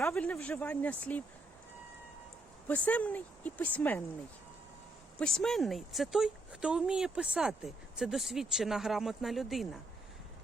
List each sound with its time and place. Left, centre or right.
0.0 s speech: centre
2.6 s speech: centre
5.2 s speech: centre